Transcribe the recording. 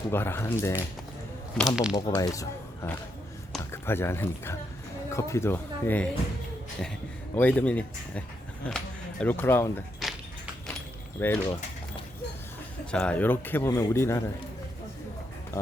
가라 하는데 뭐 한번 먹어봐야죠. 급하지 않으니까 커피도 예. Wait a minute. 예. Look around. Railroad. 자, 이렇게 보면 우리나라.